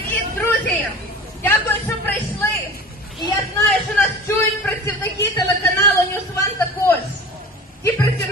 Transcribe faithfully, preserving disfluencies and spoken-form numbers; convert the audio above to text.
Привіт, друзі! Дякую, що прийшли. І я знаю, що нас чують працівники телеканалу News One також. Ті працівники.